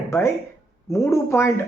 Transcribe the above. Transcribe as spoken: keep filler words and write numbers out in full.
By మూడు point.